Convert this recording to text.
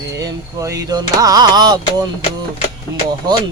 প্রেম কইর না বন্ধু মোহন।